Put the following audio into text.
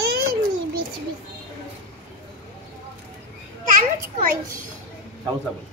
বেশি বেশি। চামচ কই? চামচ লাগবে।